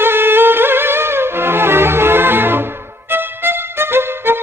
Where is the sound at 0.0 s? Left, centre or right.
Right.